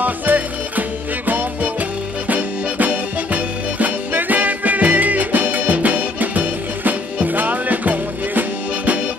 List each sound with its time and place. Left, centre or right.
0.0 s music: right